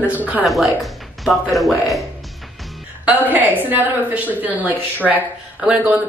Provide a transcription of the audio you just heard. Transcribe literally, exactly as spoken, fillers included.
This will kind of like buff it away. Okay, so now that I'm officially feeling like Shrek, I'm gonna go in the